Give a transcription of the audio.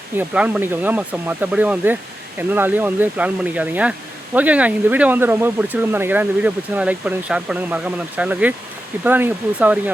நீங்கள் பிளான் பண்ணிக்கோங்க. ஸோ மற்றபடி வந்து எந்த நாளையும் வந்து பிளான் பண்ணிக்காதீங்க. ஓகேங்க, இந்த வீடியோ வந்து ரொம்ப பிடிச்சிருக்கும்னு நினைக்கிறேன். இந்த வீடியோ பிடிச்சிருந்தா லைக் பண்ணுங்கள், ஷேர் பண்ணுங்கள். மறக்காம நம்ம சேனலுக்கு இப்போ தான் நீங்கள் புதுசாக வரீங்க.